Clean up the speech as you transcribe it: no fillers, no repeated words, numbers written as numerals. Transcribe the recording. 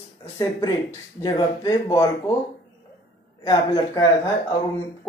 Separate जगह पे ball को यहाँ पे लटकाया था और उनको।